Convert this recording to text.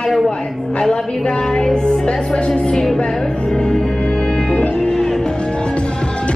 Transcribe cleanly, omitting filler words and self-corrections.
Matter what. I love you guys. Best wishes to you both.